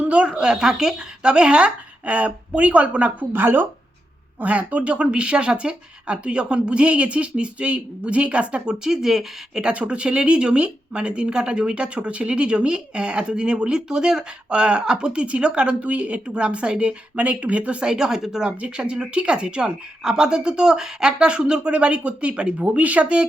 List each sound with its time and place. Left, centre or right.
0.1 s speech: right
2.0 s speech: right
3.3 s speech: right
4.4 s speech: right
8.8 s speech: centre
9.7 s speech: right
17.8 s speech: centre
18.6 s speech: right